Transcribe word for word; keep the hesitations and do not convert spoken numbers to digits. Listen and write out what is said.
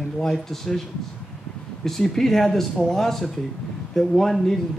Life decisions. You see, Pete had this philosophy that one needed